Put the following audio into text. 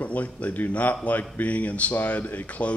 They do not like being inside a closed